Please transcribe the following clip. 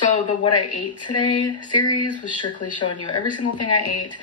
So the what I ate today series was strictly showing you every single thing I ate.